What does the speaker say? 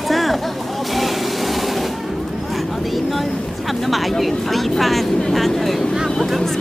汁。我哋應該差唔多買完，可以翻去。